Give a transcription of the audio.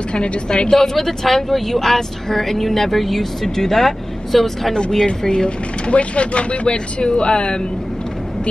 Kind of just like, those were the times where you asked her and you never used to do that, so it was kind of weird for you. Which was when we went to